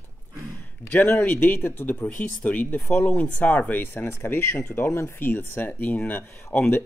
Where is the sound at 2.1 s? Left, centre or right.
Left.